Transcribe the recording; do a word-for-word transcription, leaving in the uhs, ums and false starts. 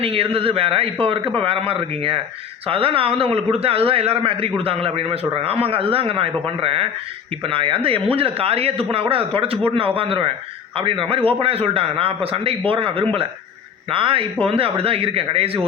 நீங்கள் இருந்தது வேறு, இப்போ இருக்கப்ப வேறு மாதிரி இருக்கீங்க. ஸோ அதுதான் நான் வந்து உங்களுக்கு கொடுத்தேன், அதுதான் எல்லாருமே அக்ரி கொடுத்தாங்களே அப்படின்ற மாதிரி சொல்கிறாங்க. ஆமாங்க, அதுதாங்க நான் இப்போ பண்ணுறேன். இப்போ நான் வந்து என் மூஞ்சில் காரியே துப்புனா கூட அதை தொடச்சி போட்டு நான் உட்காந்துருவேன் அப்படின்ற மாதிரி ஓப்பனாக சொல்லிட்டாங்க. நான் இப்போ சண்டைக்கு போகிறேன் நான் விரும்பலை. நான் இப்போ வந்து அப்படி தான் இருக்கேன். கடைசி.